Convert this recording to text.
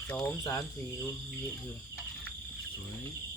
สองสามสี่โอ้เยอะอยู่ สวย